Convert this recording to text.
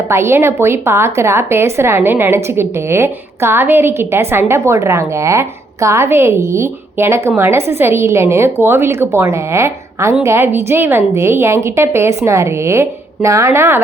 பையனை போய் பார்க்குறா பேசுகிறான்னு நினச்சிக்கிட்டு காவேரி கிட்ட சண்டை போடுறாங்க. காவேரி, எனக்கு மனசு சரியில்லைன்னு கோவிலுக்கு போனேன். அங்கே விஜய் வந்து என்கிட்ட பேசினாரு. நானாக.